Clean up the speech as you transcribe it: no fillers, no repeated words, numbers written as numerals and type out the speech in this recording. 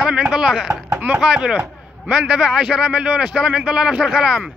عند الله مقابله. من دفع 10 مليون استلم عند الله نفس الكلام.